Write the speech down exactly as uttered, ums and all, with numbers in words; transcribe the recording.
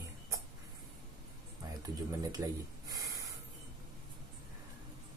Nah, tujuh menit lagi.